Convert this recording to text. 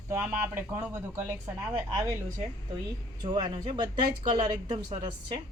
તો આમાં આપણે ઘણું બધું કલેક્શન આવેલું છે, તો એ જોવાનું છે. બધા જ કલર એકદમ સરસ છે.